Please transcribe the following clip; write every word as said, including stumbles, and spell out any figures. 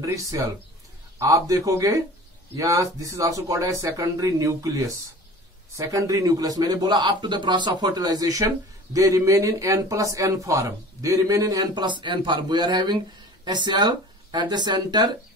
Cell. आप देखोगे यहां, this is also called as secondary nucleus. Secondary nucleus मैंने बोला up to the process of fertilization they remain in n plus n form. They remain in n plus n form. We are having a cell at the center.